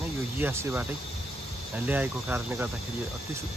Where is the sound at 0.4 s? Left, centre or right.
Centre.